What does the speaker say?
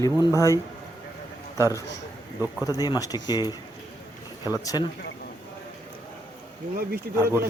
লিমন ভাই তার দক্ষতা দিয়ে মাছটিকে খেলাচ্ছেন। আগর।